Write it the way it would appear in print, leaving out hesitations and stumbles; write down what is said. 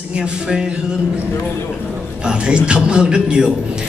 Nghe phê hơn và thấy thấm hơn rất nhiều.